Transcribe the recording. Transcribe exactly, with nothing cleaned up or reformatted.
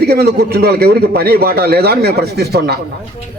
వేదిక మీద కూర్చున్న వాళ్ళకి ఎవరికి పని బాట లేదా అని మేము ప్రశ్నిస్తున్నా.